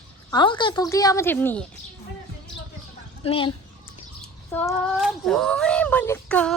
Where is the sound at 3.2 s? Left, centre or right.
Centre.